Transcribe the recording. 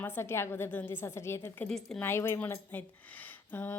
कामासाठी अगोदर 2 दिवसासाठी येतात, कधीच ते नाही वय म्हणत नाहीत.